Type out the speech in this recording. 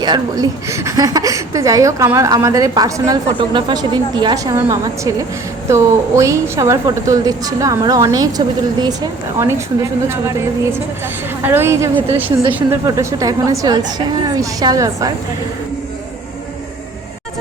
আর বলি। তো যাই হোক, আমাদের এই পার্সোনাল ফটোগ্রাফার সেদিন তিয়াস, আমার মামার ছেলে, তো ওই সবার ফটো তুলে দিচ্ছিলো। আমারও অনেক ছবি তুলে দিয়েছে, অনেক সুন্দর সুন্দর ছবি তুলে দিয়েছে। আর ওই যে ভেতরে সুন্দর সুন্দর ফটোশ্যুট এখনও চলছে, বিশাল ব্যাপার।